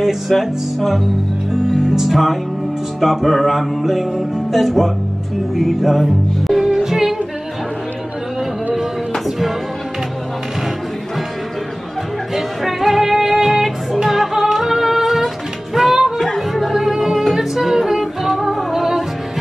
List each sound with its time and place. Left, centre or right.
0.3 s music: centre
2.0 s music: centre
12.4 s music: centre